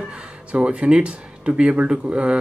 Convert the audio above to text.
So if you need to be able to